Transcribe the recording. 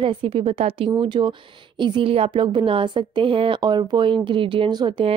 Recipe बताती हूँ जो इजीली आप लोग बना सकते हैं और वो इंग्रेडिएंट्स होते हैं।